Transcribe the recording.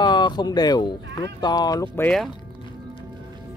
Không đều, lúc to lúc bé.